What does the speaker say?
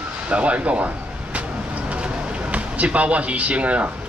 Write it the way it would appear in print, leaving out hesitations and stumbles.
来，我跟你讲啊，这包我牺牲的啦。